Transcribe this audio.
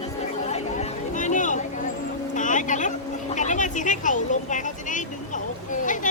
I know. ตายกันแล้วกันแล้วว่าสิให้เขาลงไปเขาจะได้ดึงเขาให้